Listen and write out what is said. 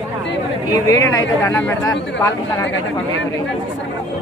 ఈ వీడియోని అయితే దండం పెడతా, బాలకృష్ణ గారికి అయితే పంపించండి.